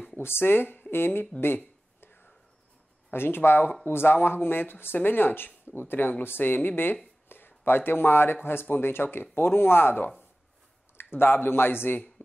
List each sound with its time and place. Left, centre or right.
0.2 s speech: left
3.1 s speech: left
11.1 s speech: left